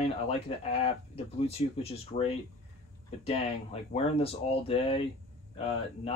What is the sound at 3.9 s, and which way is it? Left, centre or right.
Speech, centre.